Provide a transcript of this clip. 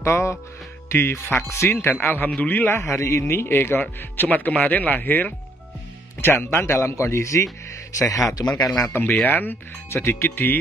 Divaksin, dan alhamdulillah hari ini Jumat kemarin lahir jantan dalam kondisi sehat. Cuman karena tembean sedikit di